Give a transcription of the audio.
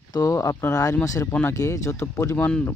তো আপনারা আইড় মাছের পোনাকে যত পরিমাণ